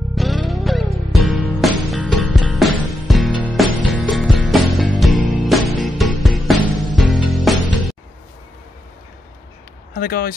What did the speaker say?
Hello guys,